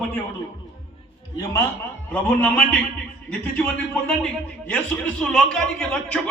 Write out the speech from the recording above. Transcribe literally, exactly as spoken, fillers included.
దేవుడు. ఏమ్మా, ప్రభువుని నమ్మండి, నిత్య జీవాన్ని పొందండి. యేసుక్రీస్తు లోకానికి రక్షకుడు.